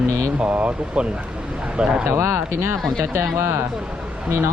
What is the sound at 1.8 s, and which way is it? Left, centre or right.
Speech, right.